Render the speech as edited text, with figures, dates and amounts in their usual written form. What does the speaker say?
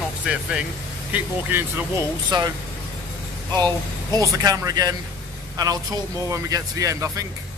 Can't see a thing. Keep walking into the wall, so I'll pause the camera again and I'll talk more when we get to the end. I think.